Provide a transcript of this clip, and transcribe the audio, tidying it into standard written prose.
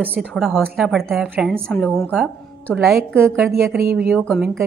उससे थोड़ा हौसला बढ़ता है फ्रेंड्स हम लोगों का। तो लाइक कर दिया करिए वीडियो, कमेंट।